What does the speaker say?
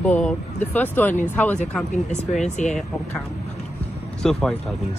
But the first one is, how was your camping experience here on camp? So far it has been